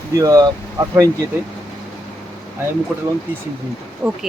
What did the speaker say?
18 inch येते आणि मुकुट लावून 30 इंच येते.